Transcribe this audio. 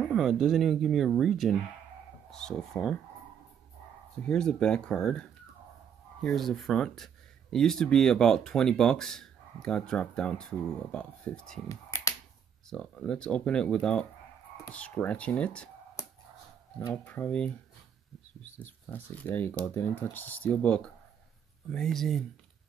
Oh, it doesn't even give me a region so far. So here's the back card. Here's the front. It used to be about 20 bucks. It got dropped down to about 15. So let's open it without scratching it. And I'll probably use this plastic. There you go. Didn't touch the steelbook. Amazing.